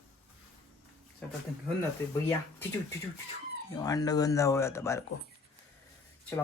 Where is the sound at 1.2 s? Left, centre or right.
Centre.